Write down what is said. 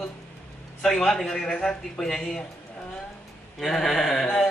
Sering banget dengerin Reza tipe nyanyi yang.